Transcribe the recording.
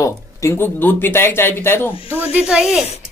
टिंकू दूध पीता है चाय पीता है तू? दूध ही तो है।